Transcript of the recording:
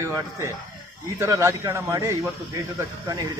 ಈ ಥರ ರಾಜಕಾರಣ ಮಾಡಿ ಇವತ್ತು ದೇಶದ ಚುಕ್ಕಾಣಿ ಹಿಡಿದ.